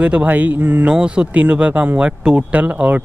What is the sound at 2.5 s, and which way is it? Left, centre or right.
Speech, right.